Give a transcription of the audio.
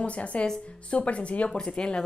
Cómo se hace es súper sencillo por si tienen la duda.